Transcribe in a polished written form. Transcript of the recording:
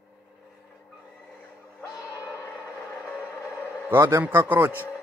Got him, cockroach.